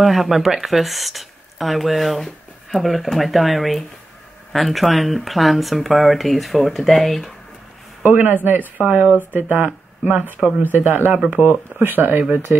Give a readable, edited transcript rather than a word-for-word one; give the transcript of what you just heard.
When I have my breakfast, I will have a look at my diary and try and plan some priorities for today. Organise notes, files, did that. Maths problems, did that. Lab report, push that over to